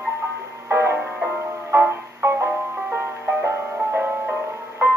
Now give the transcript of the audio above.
(no speech)